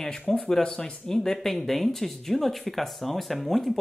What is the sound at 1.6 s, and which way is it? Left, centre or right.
Speech, centre.